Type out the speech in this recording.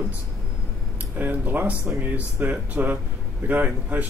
And the last thing is that, again, the patient